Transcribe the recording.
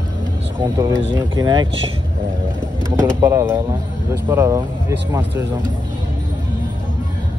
Esse controlezinho Kinect. É. Controle paralelo, né? Dois paralelos. Esse Masterzão.